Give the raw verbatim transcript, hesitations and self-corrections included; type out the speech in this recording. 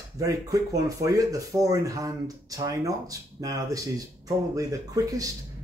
Very quick one for you, the four in hand tie knot. Now this is probably the quickest